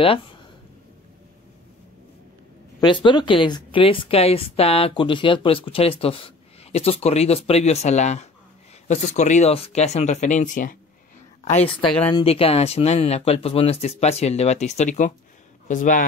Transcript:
Edad. Pero espero que les crezca esta curiosidad por escuchar estos corridos previos a estos corridos que hacen referencia a esta gran década nacional en la cual, pues bueno, este espacio, el debate histórico, pues va.